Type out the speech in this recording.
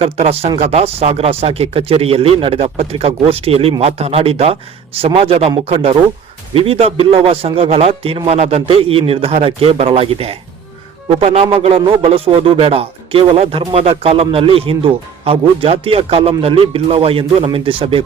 ಪತ್ರಕರ್ತರ ಸಂಘದ ಸಾಗರ ಶಾಖೆ ಕಚೇರಿಯಲ್ಲಿ ನಡೆದ ಪತ್ರಿಕಾಗೋಷ್ಠಿಯಲ್ಲಿ ಮಾತನಾಡಿದ ಸಮಾಜದ ಮುಖಂಡರು, ವಿವಿಧ ಬಿಲ್ಲವ ಸಂಘಗಳ ತೀರ್ಮಾನದಂತೆ ಈ ನಿರ್ಧಾರಕ್ಕೆ ಬರಲಾಗಿದೆ. ಉಪನಾಮಗಳನ್ನು ಬಳಸುವುದು ಬೇಡ. ಕೇವಲ ಧರ್ಮದ ಕಾಲಂನಲ್ಲಿ ಹಿಂದೂ ಹಾಗೂ ಜಾತಿಯ ಕಾಲಂನಲ್ಲಿ ಬಿಲ್ಲವ ಎಂದು ನಮೂದಿಸಬೇಕು.